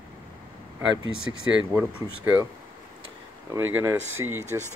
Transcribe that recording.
IP68 waterproof scale. And we're going to see just